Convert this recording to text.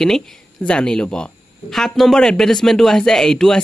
জানি ল'ব। 7 নম্বৰ এডভাৰটাইজমেণ্টটো আহিছে, এইটো।